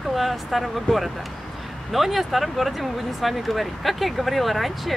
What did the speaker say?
Около старого города. Но не о старом городе мы будем с вами говорить. Как я говорила раньше,